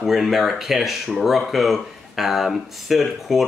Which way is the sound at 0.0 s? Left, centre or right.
Centre.